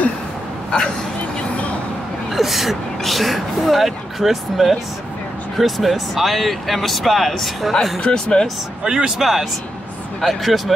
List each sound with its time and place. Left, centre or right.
2.3 s speech: centre
8.0 s speech: left
8.8 s speech: right
9.2 s speech: centre